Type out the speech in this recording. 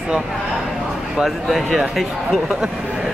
Só quase R$ 10, pô.